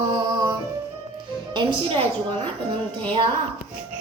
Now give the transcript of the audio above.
MC를 해주거나 그러면 돼요.